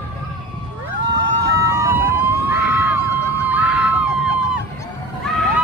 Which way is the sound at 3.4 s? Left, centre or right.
Centre.